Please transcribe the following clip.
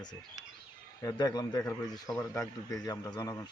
দেখলাম, দেখার পরে যে সবার ডাক ডুক দিয়ে যে আমরা জনগণ।